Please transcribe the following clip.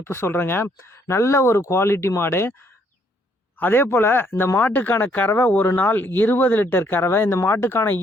சொல்கிறேங்க. நல்ல ஒரு குவாலிட்டி மாடு. அதே போல் இந்த மாட்டுக்கான கறவை ஒரு நாள் 20 லிட்டர் கறவை. இந்த மாட்டுக்கான.